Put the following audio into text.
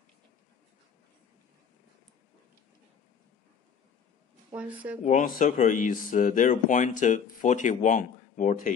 One circle. One circle is 0.41 voltage.